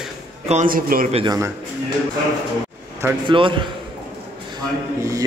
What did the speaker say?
कौन से फ्लोर पे जाना है? Third floor.